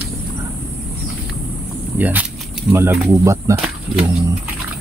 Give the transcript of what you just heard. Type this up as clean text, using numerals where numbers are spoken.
Yan, malagubat na yung